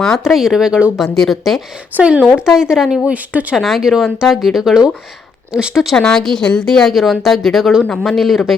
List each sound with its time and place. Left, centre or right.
0.3 s speech: centre
0.9 s speech: centre
2.0 s a woman's voice: right
2.4 s speech: centre
6.0 s speech: centre